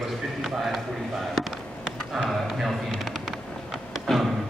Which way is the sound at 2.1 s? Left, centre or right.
Centre.